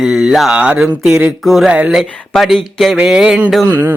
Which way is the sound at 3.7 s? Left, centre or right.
Right.